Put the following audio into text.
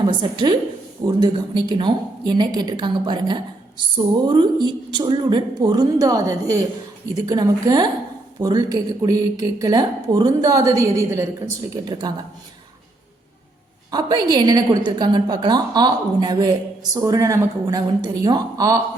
நம்ம சற்று கூர்ந்து கவனிக்கணும். என்ன கேட்டிருக்காங்க பாருங்க. சோறு இச்சொல்லுடன் பொருந்தாதது. இதுக்கு நமக்கு பொருள் கேட்கக்கூடிய கேட்கல, பொருந்தாதது எது இதில் இருக்குன்னு சொல்லி கேட்டிருக்காங்க. அப்போ இங்கே என்னென்ன கொடுத்துருக்காங்கன்னு பார்க்கலாம். ஆ உணவு, சோறுன்னு நமக்கு உணவுன்னு தெரியும். ஆ.